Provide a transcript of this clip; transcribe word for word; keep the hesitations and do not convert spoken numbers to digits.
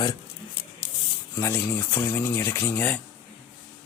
நாளைக்கு நீங்கள் full winning எடுக்கிறீங்க.